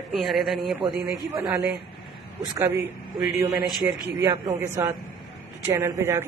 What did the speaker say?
चटनी हरे धनिए पुदीने की बना लें, उसका भी वीडियो मैंने शेयर की हुई आप लोगों के साथ, तो चैनल पे जाके।